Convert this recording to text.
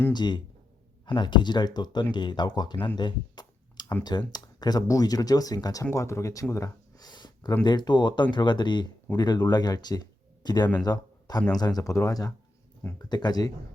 왠지 하나 개지랄 또 어떤 게 나올 것 같긴 한데, 아무튼 그래서 무 위주로 찍었으니까 참고하도록 해, 친구들아. 그럼 내일 또 어떤 결과들이 우리를 놀라게 할지 기대하면서 다음 영상에서 보도록 하자. 그때까지.